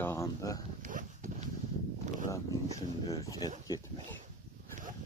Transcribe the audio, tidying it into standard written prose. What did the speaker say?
Yağanda bura mümkündür gəlib getmək.